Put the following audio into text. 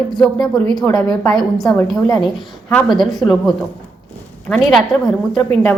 झोपण्यापूर्वी थोडा वेळ पाय उंचावर ठेवल्याने हा बदल सुलभ होतो आणि रात्रभर मूत्रपिंडावर.